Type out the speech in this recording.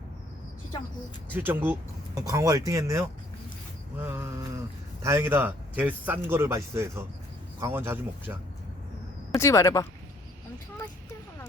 7.9. 7.9. 광어가 1등 했네요. 다행이다. 제일 싼 거를 맛있어 해서. 광어는 자주 먹자. 솔직히 말해봐. 엄청 맛있게.